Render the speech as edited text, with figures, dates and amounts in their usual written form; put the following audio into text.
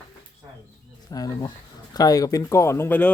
ใส่แล้วบ่ ไข่ก็เป็นก้อนลงไปเล